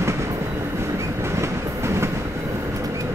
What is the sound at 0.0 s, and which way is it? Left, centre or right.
Train, right.